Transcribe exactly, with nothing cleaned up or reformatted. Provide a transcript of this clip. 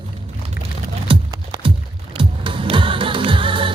(no speech)